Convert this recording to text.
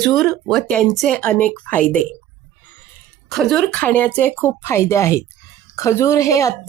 खजूर व त्यांचे अनेक फायदे. खजूर खाण्याचे खूप फायदे आहेत. खजूर हे.